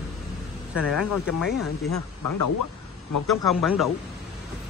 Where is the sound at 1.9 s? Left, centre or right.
Left.